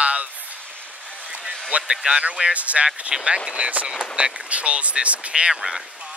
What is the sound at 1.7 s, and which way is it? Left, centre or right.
Speech, right.